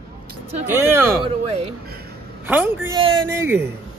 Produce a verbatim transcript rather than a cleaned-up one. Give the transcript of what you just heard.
Took Damn. It away. Hungry ass nigga.